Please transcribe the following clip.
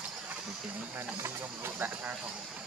ដូចគេឯងបានខ្ញុំលក់ដាក់ថាធំ។